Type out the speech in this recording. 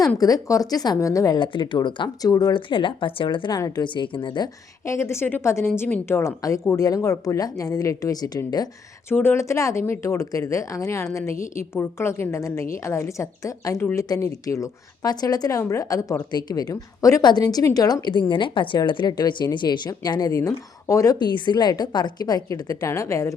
നമുക്കിത് കുറച്ച് സമയം ഒന്ന് വെള്ളത്തിലിട്ട് കൊടുക്കാം. ചൂടുവെള്ളത്തിലല്ല, പച്ചവെള്ളത്തിലാണ് ഇട്ട് വെച്ചേക്കുന്നത്. ഏകദേശം ഒരു 15 മിനിറ്റോളം, അത് കൂടിയാലും കുഴപ്പമില്ല, ഞാനിതിലിട്ട് വെച്ചിട്ടുണ്ട്. ചൂടുവെള്ളത്തിൽ ആദ്യമേ ഇട്ട് കൊടുക്കരുത്. അങ്ങനെയാണെന്നുണ്ടെങ്കിൽ ഈ പുഴുക്കളൊക്കെ ഉണ്ടെന്നുണ്ടെങ്കിൽ അത് അതിൽ ചത്ത് അതിന്റെ ഉള്ളിൽ തന്നെ ഇരിക്കുകയുള്ളൂ. പച്ചവെള്ളത്തിലാകുമ്പോൾ അത് പുറത്തേക്ക് വരും. ഒരു 15 മിനിറ്റോളം ഇതിങ്ങനെ പച്ചവെള്ളത്തിലിട്ട് വെച്ചതിന് ശേഷം ഞാനതിൽ നിന്നും ഓരോ പീസുകളായിട്ട് പറക്കി പറക്കി എടുത്തിട്ടാണ് വേറൊരു